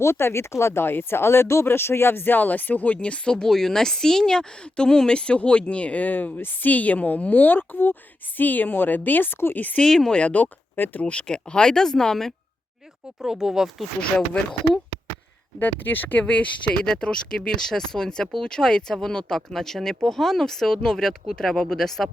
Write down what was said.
Робота відкладається. Але добре, що я взяла сьогодні з собою насіння, тому ми сьогодні сіємо моркву, сіємо редиску і сіємо рядок петрушки. Гайда з нами. Олег попробував тут уже вверху, де трішки вище і де трошки більше сонця. Получається, воно так, наче непогано, все одно в рядку треба буде сапати.